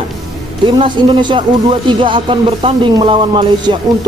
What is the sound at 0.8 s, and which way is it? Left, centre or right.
Speech, centre.